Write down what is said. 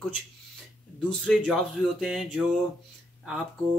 कुछ दूसरे जॉब्स भी होते हैं जो आपको।